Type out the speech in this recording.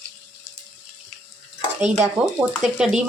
এই দেখো প্রত্যেকটা ডিম।